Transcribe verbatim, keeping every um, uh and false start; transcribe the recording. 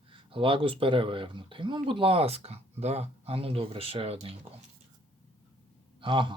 Лагус перевернутий. Ну, будь ласка, да. А ну добре, ще одненьку. Ага.